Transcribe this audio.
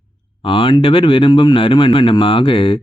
ஆண்டவர் விரும்பும் நறுமணமாக.